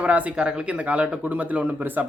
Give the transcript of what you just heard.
ராசிக்காரர்களுக்கு இந்த காலகட்ட குடும்பத்தில் ஒன்றும் பெருசாக